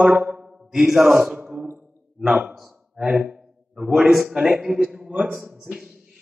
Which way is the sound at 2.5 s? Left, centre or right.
Centre.